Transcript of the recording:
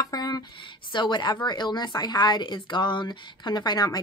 Bathroom. So whatever illness I had is gone. Come to find out, my